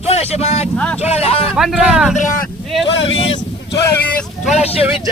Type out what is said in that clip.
1605, 1610, 15, 15, 1620, 1620, 1620.